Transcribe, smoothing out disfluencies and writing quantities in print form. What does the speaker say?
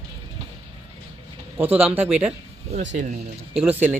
কত দাম থাকবে এটার? এগুলো সেল নেই দাদা। এগুলো সেল নেই।